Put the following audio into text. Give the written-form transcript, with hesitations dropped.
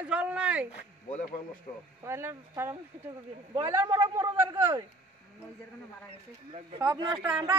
জল নাই। Broiler farm নষ্ট। ব্রয়লার মরক মরদার কই সব নষ্ট। আমরা।